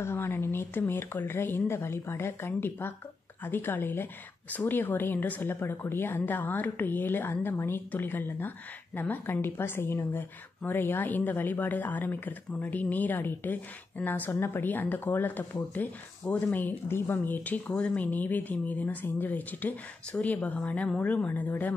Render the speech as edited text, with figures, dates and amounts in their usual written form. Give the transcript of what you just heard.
பகவானை நினைத்து மேற்கொள்கிற இந்த வழிபாடை கண்டிப்பாக அதிகாலையில் சூரியஹோரை என்று சொல்லப்படக்கூடிய அந்த 6 to 7 அந்த மணித்துளிகளில் தான் நம்ம கண்டிப்பாக செய்யணுங்க. முறையாக இந்த வழிபாடு ஆரம்பிக்கிறதுக்கு முன்னாடி நீராடிட்டு நான் சொன்னபடி அந்த கோலத்தை போட்டு கோதுமை தீபம் ஏற்றி கோதுமை நெய்வேத்தியம் ஏதேனும் செஞ்சு வச்சுட்டு சூரிய பகவானை முழு மனதோட.